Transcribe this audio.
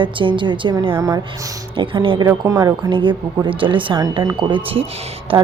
Change হয়েছে, মানে আমার এখানে একরকম আর ওখানে গিয়ে পুকুরের জলে স্নান টান করেছি। তার।